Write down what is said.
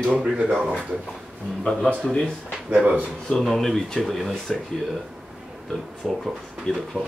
Don't bring her down often. But the last 2 days? Never also. So normally we check the anal sac here, the 4 o'clock, 8 o'clock.